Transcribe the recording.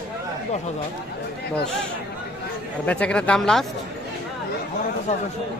10,000। 10। আর বেচা কেনার দাম লাস্ট?